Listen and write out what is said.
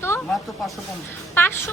মাত্র 550। 500।